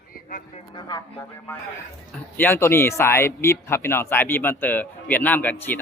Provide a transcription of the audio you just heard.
อย่างตัวนี้สายบีบครับพี่น้องสายบีบมันเตอร์เวียดนามกันฉีด